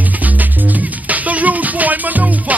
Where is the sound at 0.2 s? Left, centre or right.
Right.